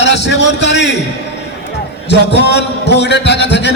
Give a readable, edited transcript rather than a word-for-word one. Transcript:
সেবনকারী যখন পকেটে টাকা থাকে।